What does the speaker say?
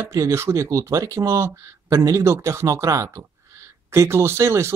Prie viešų reikalų tvarkymo pernelyg daug technokratų. Kai klausai laisvos